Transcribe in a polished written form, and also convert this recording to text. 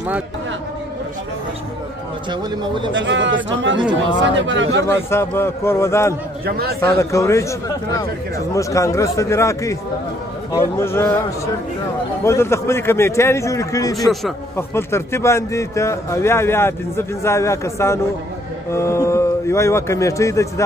جمال صاحب کور ودان، ستا د کوریج چې زموږ کانګرس ته دې راکړي او موږ دلته خپلې کمیټیانې جوړې کړې دي په خپل ترتیب باندې، ته 70 70 50 50 70 کسانو یوه یوه کمیټۍ ده چې دا.